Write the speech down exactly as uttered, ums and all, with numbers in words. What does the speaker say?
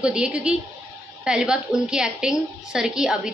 को दी है, क्योंकि पहली बात उनकी एक्टिंग सर की अभी।